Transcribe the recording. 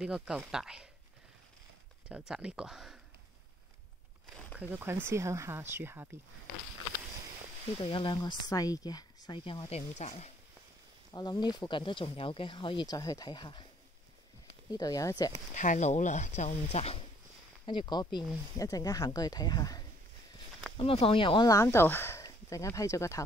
呢個夠大，就摘呢個。佢個菌絲響下樹下邊。呢度有兩個細嘅，細嘅我哋唔摘啦。我諗呢附近都仲有嘅，可以再去睇下。呢度有一隻太老啦，就唔摘。跟住嗰邊一陣間行過去睇下。咁啊，放入我籃度，陣間批咗個頭。